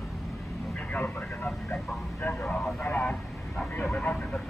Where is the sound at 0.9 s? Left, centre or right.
Left.